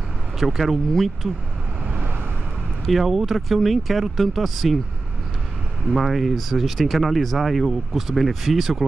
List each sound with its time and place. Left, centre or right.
0.4 s speech: centre
2.9 s speech: centre
5.9 s speech: centre